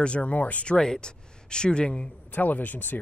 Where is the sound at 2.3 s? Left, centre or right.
Left.